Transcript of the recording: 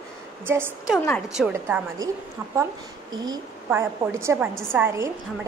Just ഒന്ന് അടിച്ചു കൊടുത്താൽ മതി. അപ്പം ഈ പൊടിച്ച പഞ്ചസാരയും നമ്മുടെ